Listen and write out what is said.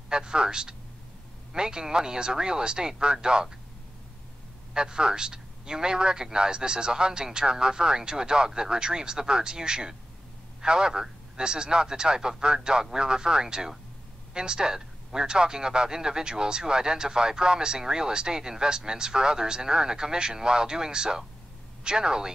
At first, making money as a real estate bird dog. At first, you may recognize this as a hunting term referring to a dog that retrieves the birds you shoot. However, this is not the type of bird dog we're referring to. Instead, we're talking about individuals who identify promising real estate investments for others and earn a commission while doing so. Generally,